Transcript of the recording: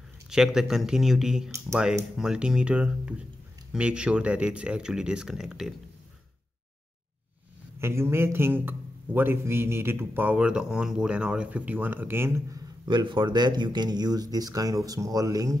Check the continuity by multimeter to make sure that it's actually disconnected. And you may think, what if we needed to power the onboard nRF51 again? Well, for that you can use this kind of small link.